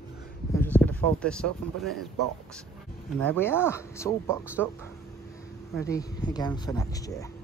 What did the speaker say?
I'm just going to fold this up and put it in its box. And there we are, it's all boxed up, ready again for next year.